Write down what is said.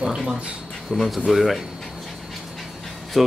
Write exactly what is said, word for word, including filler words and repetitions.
About two months. Two months ago, right? So.